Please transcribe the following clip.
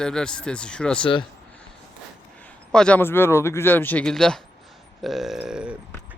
Evler sitesi şurası. Bacamız böyle oldu. Güzel bir şekilde.